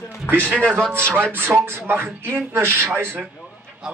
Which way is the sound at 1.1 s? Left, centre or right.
Right.